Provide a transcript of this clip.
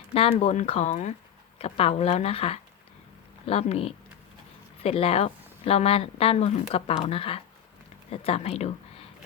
ด้านบนของกระเป๋าแล้วนะคะ รอบนี้ เสร็จแล้วเรามาด้านบนของกระเป๋านะคะ จะจับให้ดู